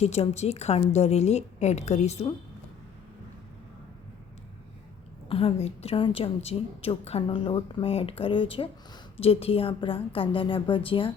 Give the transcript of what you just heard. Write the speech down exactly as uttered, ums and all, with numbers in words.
ચમચી ખાંડ દળેલી એડ કરીશું. હવે ત્રણ ચમચી ચોખાનો લોટ મેં એડ કર્યો છે, જેથી આપણા કાંદાના ભજીયા.